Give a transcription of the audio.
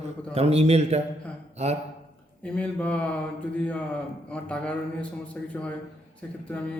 তার মানে ইমেলটা। হ্যাঁ। আর? ইমেল বা যদি আমার টাকার নিয়ে সমস্যা কিছু হয়, সেক্ষেত্রে আমি।